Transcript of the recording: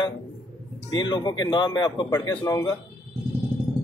तीन लोगों के नाम मैं आपको पढ़ के सुनाऊंगा।